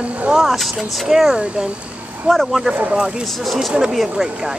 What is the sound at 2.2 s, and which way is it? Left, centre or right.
Speech, centre.